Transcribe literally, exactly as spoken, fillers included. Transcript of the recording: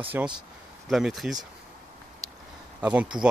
Patience, de la maîtrise, avant de pouvoir.